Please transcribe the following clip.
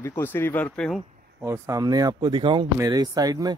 अभी कोसी रिवर पे हूँ और सामने आपको दिखाऊं मेरे इस साइड में।